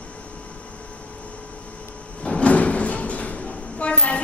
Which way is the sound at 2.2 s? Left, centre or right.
Left.